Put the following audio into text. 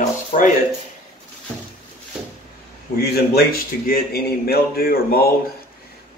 I'll spray it. We're using bleach to get any mildew or mold.